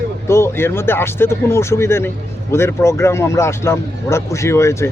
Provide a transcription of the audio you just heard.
তো এর মধ্যে আসতে তো কোনো অসুবিধা নেই। ওদের প্রোগ্রাম আমরা আসলাম, ওরা খুশি হয়েছে।